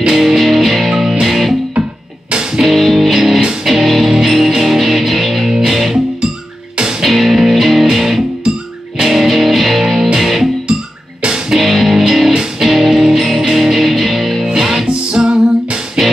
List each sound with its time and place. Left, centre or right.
0.1 s music: centre
2.6 s music: centre
7.0 s music: centre
11.2 s music: centre
11.5 s music: centre
14.9 s music: right